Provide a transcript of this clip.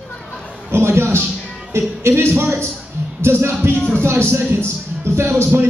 Oh my gosh. If his heart does not beat for 5 seconds, the Fabulous Bunny.